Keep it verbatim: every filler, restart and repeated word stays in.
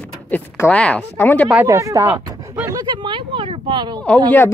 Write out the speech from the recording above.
It's glass. I want to buy their stock. But look at my water bottle. Oh yeah.